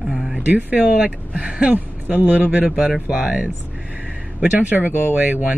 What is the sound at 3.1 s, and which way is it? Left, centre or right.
Speech, centre.